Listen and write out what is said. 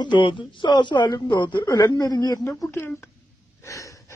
Doğdu. Sağ salim doğdu. Ölenlerin yerine bu geldi.